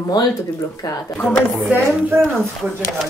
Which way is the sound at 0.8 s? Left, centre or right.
Left.